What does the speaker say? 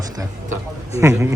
Tak.